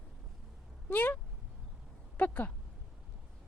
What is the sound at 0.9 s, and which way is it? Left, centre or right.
A woman's voice, left.